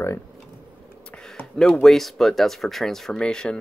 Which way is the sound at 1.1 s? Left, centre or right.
Centre.